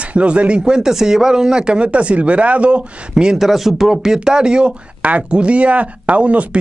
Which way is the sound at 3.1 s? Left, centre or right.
Centre.